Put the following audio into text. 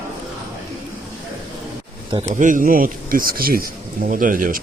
Так, а ви, ну от підскажіть, молода дівчинка.